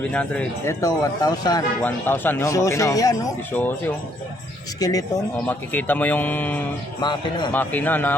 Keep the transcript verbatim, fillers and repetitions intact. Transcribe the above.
seven hundred. Ito, one thousand. one thousand yun, makina. Susi yan, no? Susi, oh. Skeleton. Oh, makikita mo yung Makina. Makina na.